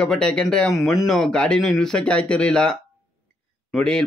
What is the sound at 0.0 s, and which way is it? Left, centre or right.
Speech, centre.